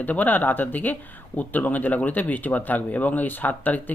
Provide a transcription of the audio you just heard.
যেতে পারে। আর রাতের দিকে উত্তরবঙ্গের জেলাগুলিতে বৃষ্টিপাত থাকবে এবং এই 7 তারিখ থেকে।